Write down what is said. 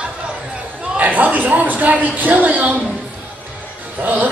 And Huggy's arm has got to be killing him. Oh, look.